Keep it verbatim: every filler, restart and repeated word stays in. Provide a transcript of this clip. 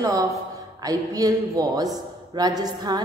Of I P L was Rajasthan.